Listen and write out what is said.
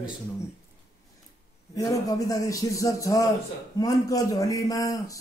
सुनाउने। मेरो कविताको शीर्षक छ मनको झोलीमा।